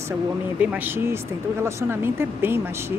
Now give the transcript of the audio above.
O homem é bem machista, então o relacionamento é bem machista.